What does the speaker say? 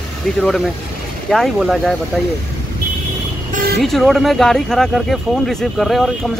बीच road में, क्या ही बोला जाए बताइए। बीच रोड में गाड़ी खड़ा करके फ़ोन रिसीव कर रहे हैं और कम से।